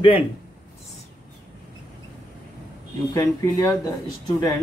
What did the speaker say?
You can feel here the student.